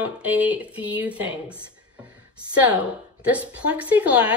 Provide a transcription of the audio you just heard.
A few things. So this plexiglass.